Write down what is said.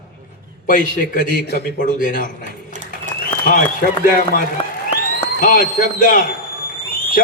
पैसे कधी कमी पडू देणार नाही. हा शब्द आहे माझा, हा शब्द.